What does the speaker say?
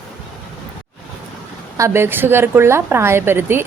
അപേക്ഷകർക്കുള്ള പ്രായപരിധി.